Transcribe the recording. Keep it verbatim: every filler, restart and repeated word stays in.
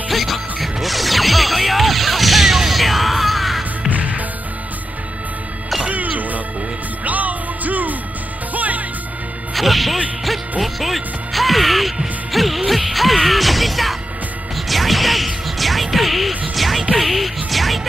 見てこいよ。単調な攻撃。遅い遅い。焼いた焼いた焼いた焼いた。